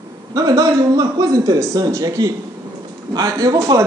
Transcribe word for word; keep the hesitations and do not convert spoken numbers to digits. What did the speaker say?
Na verdade, uma coisa interessante é que eu vou falar.